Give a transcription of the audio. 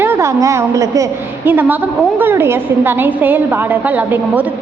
தாங்க உங்களுக்கு இந்த மாதம் உங்களுடைய சிந்தனை செயல்பாடுகள் அப்படிங்கும்போது.